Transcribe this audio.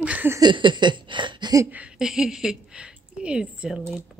You silly.